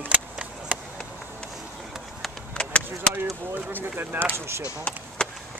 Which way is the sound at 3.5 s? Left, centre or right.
Right.